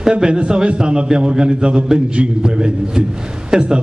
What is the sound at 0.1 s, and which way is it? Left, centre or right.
A man's voice, right.